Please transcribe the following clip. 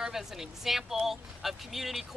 As an example of community.